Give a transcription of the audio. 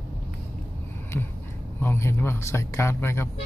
มองเห็นว่าใส่การ์ดไว้ครับ